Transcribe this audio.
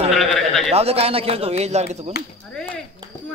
जाऊ दे, काय ना खेळतो, एज लागली चुकून.